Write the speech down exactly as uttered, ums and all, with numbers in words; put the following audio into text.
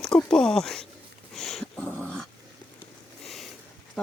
Копай.